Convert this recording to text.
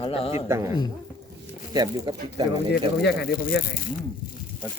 ติดตั้ง แซ่บอยู่กับติดตั้ง เดี๋ยวผมแยกให้ เดี๋ยวผมแยกให้ อืม